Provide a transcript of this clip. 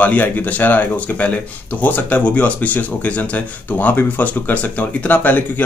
दिवाली आएगी, दशहरा आएगा उसके पहले, तो हो सकता है वो भी ऑस्पिशियस ओकेजन है, तो वहां पे भी फर्स्ट लुक कर सकते हैं। और इतना पहले, क्योंकि।